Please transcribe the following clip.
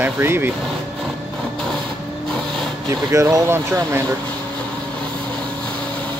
Time for Eevee. Keep a good hold on Charmander.